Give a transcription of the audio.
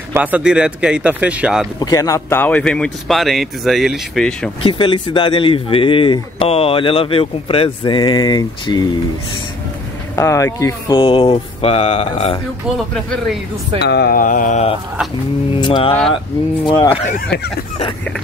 Passa direto que aí tá fechado, porque é Natal e vem muitos parentes, aí eles fecham. Que felicidade ele vê. Olha, ela veio com presentes. Ai, que fofa. É o seu bolo preferido, sempre. Ah, mua, mua.